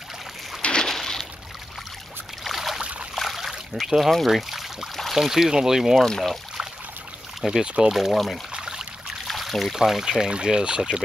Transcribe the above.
They're still hungry. It's unseasonably warm though. Maybe it's global warming. Maybe climate change is such a big